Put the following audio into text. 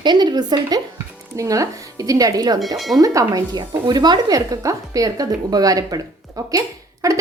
എന്നിട്ട് റിസൾട്ട് നിങ്ങൾ ഇതിന്റെ അടിയിൽ വന്നിട്ട് ഒന്ന് കമൻറ്റ് ചെയ്യുക. അപ്പോൾ ഒരുപാട് പേർക്ക് അത് ഉപകാരപ്പെടും. ഓക്കെ, അടുത്ത.